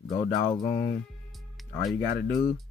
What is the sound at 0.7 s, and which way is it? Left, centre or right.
Speech, left.